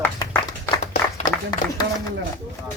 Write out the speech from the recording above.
ಬಿಟ್ಕೊಳಂಗಿಲ್ಲ.